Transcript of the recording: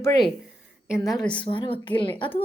അപ്പോഴേ എന്നാൽ റിസ്വാൻ വക്കീലിനെ അത്.